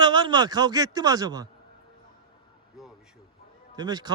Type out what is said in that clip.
Var mı? Kavga etti mi acaba? Yok, bir şey yok. Demek.